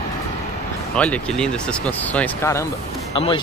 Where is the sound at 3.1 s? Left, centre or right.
Left.